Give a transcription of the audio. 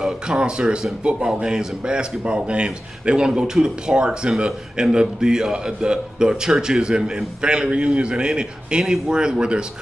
concerts and football games and basketball games. They want to go to the parks and the churches and family reunions and anywhere where there's